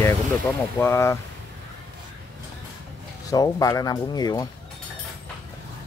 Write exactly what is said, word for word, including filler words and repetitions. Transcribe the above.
Về cũng được có một uh, số ba lẻ năm cũng nhiều á.